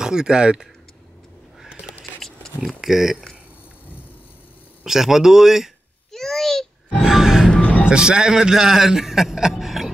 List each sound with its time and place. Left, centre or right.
0.0 s speech: centre
2.6 s speech: centre
4.8 s speech: centre
6.1 s babbling: centre
7.0 s music: centre
7.9 s a man's voice: centre